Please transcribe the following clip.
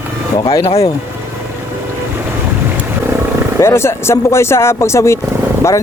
O, kain na kayo. Pero saan po kayo sa pagsawit? Barangay.